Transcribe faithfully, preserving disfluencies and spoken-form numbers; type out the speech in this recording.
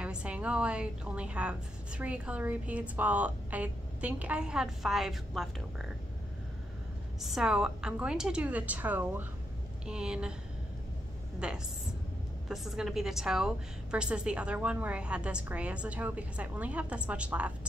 I was saying, oh, I only have three color repeats. Well, I think I had five left over. So I'm going to do the toe in this. This is gonna be the toe versus the other one where I had this gray as the toe, because I only have this much left.